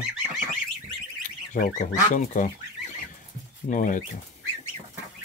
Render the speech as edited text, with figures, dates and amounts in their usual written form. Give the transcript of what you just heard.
Жалко гусенка, но это.